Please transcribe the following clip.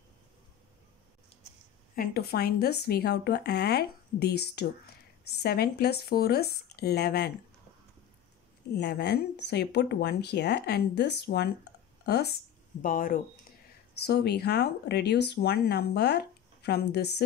And to find this, we have to add these two. 7 plus 4 is 11. 11. So you put 1 here and this 1 is borrow. So we have reduced one number from this.